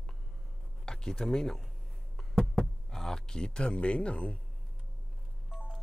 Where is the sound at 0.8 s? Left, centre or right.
Centre.